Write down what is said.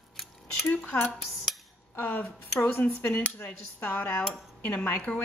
2 cups of frozen spinach that I just thawed out in a microwave.